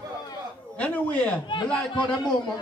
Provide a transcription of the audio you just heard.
Anyway, I like how they move.